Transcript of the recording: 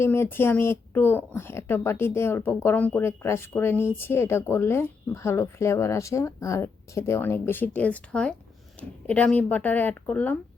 মেথি আমি একটু একটা বাটিতে অল্প গরম করে ক্রাশ করে নিয়েছি। এটা করলে ভালো ফ্লেভার আসে আর খেতে অনেক বেশি টেস্ট হয়। এটা আমি বাটারে অ্যাড করলাম।